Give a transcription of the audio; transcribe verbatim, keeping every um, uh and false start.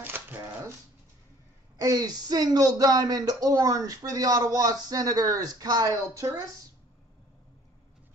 Paz. A single diamond orange for the Ottawa Senators, Kyle Turris.